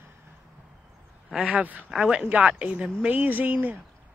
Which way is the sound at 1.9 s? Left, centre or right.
Centre.